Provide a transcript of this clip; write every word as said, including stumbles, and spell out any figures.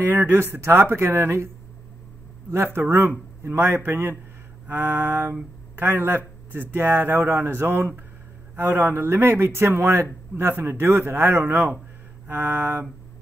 Introduced the topic and then he left the room, in my opinion. Um, kind of left his dad out on his own, out on the, maybe Tim wanted nothing to do with it. I don't know. Um,